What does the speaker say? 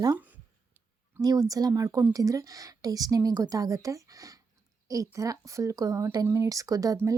ನೀವು ಒಂದು ಸಲ ಮಾಡ್ಕೊಂಡು ತಿಂದರೆ ಟೇಸ್ಟ್ ನಿಮಗೆ ಗೊತ್ತಾಗುತ್ತೆ. ಈ ಥರ ಫುಲ್ 10 ಮಿನಿಟ್ಸ್ ಕುದ್ದಾದ್ಮೇಲೆ.